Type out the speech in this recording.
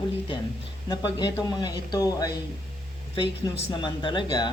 Ulitin na pag etong mga ito ay fake news naman talaga.